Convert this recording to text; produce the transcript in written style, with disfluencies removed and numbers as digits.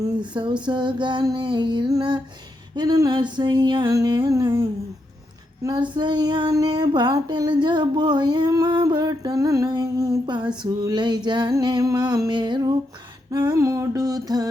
સૌ સગાને હીરના હીર નરસૈયાને નહીં. નરસૈયાને ફાટેલ જભો એમાં બટન નહીં, પાછું લઈ જાને માં મેરું ના મોઢું.